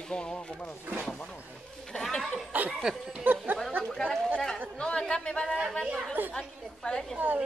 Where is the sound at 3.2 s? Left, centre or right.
Right.